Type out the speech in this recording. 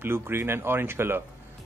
blue, green and orange color.